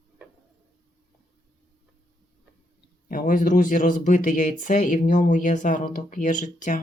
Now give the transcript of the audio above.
А ось, друзі, розбите яйце, і в ньому є зародок, є життя.